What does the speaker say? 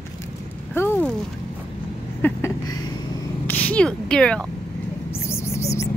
Ooh. Cute girl.